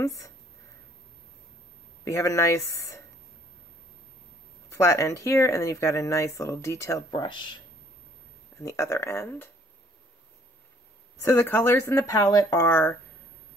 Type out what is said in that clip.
We have a nice flat end here, and then you've got a nice little detailed brush on the other end. So the colors in the palette are